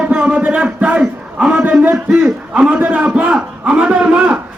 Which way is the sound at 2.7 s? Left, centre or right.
Right.